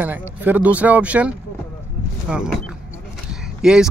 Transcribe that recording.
फिर दूसरा ऑप्शन, हाँ, ये।